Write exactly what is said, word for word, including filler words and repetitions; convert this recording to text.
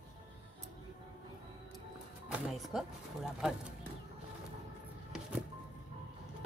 अब मैं इसको पूरा भर दूँगी।